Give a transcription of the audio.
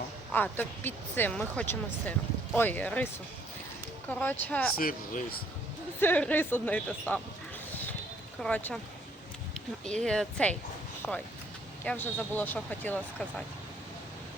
А, то під цим ми хочемо сиру. Ой, рису. Коротше, Сир, рис. Сир, рис одне й те саме. Коротше, і цей, що? Я вже забула, що хотіла сказати.